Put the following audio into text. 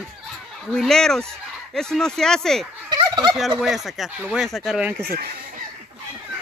Huileros, eso no se hace. Entonces ya lo voy a sacar, verán que se.